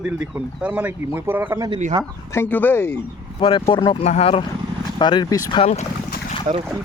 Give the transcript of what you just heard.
দিল দেখোন, তাৰ মানে কি মই পৰাৰ কাৰণে দিলি? হা, thank you দেই। পৰে প্ৰণৱ নাহাৰ বাৰীৰ পিছফাল আৰু কি।